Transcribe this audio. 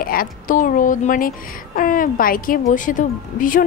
এত রোদ, মানে বাইকে বসে তো ভীষণ।